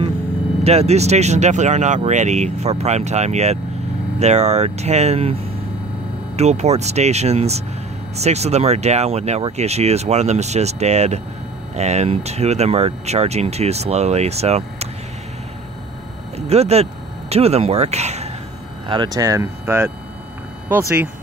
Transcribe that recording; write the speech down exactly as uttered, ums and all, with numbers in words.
De- these stations definitely are not ready for prime time yet. There are ten dual port stations. Six of them are down with network issues. One of them is just dead, and two of them are charging too slowly. So good that two of them work out of ten, but we'll see.